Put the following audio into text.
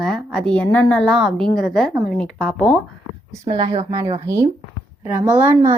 அது என்னென்னலாம் அப்படிங்கிறத நம்ம இன்றைக்கி பார்ப்போம். பிஸ்மில்லாஹிர் ரஹ்மானிர் ரஹீம். ரமலான்.